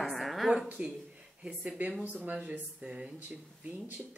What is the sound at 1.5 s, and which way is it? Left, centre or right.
Speech, right.